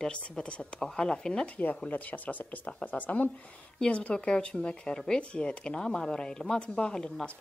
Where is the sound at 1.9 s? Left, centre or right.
Left; by 7.2 s centre.